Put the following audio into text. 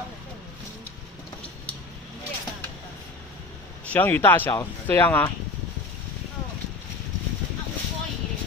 香鱼大小这样啊。